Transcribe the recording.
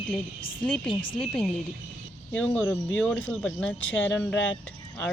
Lady, sleeping lady. இவங்க ஒரு beautiful பார்த்தீங்கன்னா சேரன் ரேட்.